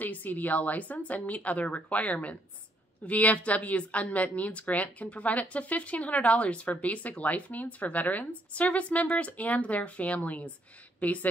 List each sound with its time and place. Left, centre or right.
0.0 s speech: left